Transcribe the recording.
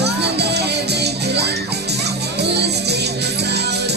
Não devem pular. Os dinossauros.